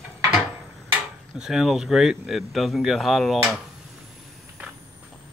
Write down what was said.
This handle's great. It doesn't get hot at all.